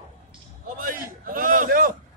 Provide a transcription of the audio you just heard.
ओ भाई, हेलो।